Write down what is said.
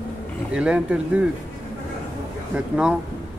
Il est interdit maintenant.